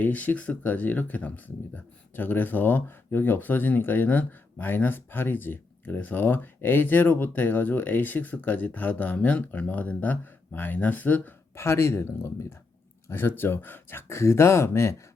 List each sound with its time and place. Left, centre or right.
0.0 s speech: left
11.5 s speech: left